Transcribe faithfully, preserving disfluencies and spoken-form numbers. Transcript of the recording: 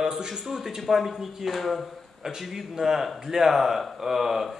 Существуют эти памятники, очевидно, для э,